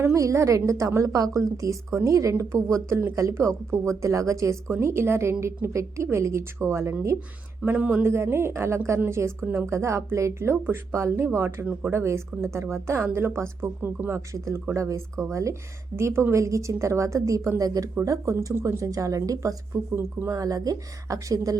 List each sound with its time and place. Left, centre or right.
0.0 s a woman's voice: right
4.8 s speech: right
7.6 s speech: centre
8.0 s speech: right
9.7 s speech: right
11.6 s speech: centre
11.9 s speech: right
14.3 s a woman's voice: right